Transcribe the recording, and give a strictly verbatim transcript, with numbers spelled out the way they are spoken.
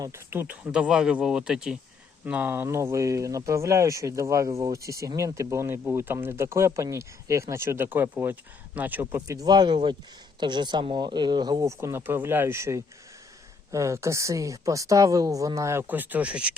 От тут доварював вот эти на новий направляючий, доварював ці сегменти, бо вони були там недоклепані. Я їх почав доклепувати, почав попідварювати. Так же само е, головку направляючої е, коси поставив, вона якось трошечки.